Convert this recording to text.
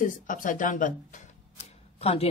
Is upside down, but can't do.